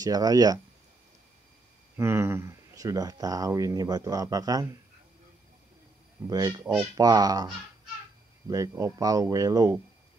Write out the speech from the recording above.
Raya. Sudah tahu ini batu apa kan? Black Opal, Black Opal Willow.